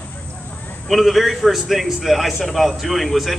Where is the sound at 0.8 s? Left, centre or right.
Centre.